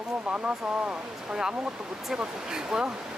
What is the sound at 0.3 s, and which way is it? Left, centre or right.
Speech, centre.